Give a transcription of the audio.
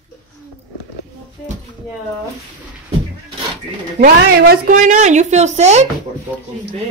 Why? What's going on? You feel sick? She's big.